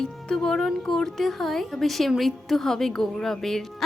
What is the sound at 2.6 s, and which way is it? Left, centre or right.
A woman's voice, centre.